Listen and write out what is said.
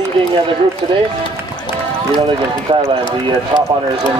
Leading the group today, Nina Ligon from Thailand, the top honors in